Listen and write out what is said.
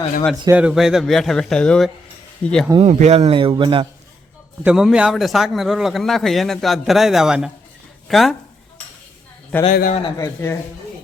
અને અમારે શેરુભાઈ તો બેઠા બેઠા જોવે, ઈ કે હું ભેળ ને એવું બનાવ. તો મમ્મી, આપણે શાકને રોટલો કરી નાખો, એને તો આ ધરાઈ દેવાના. કા ધરાઈ દેવાના ભાઈ ભેળ.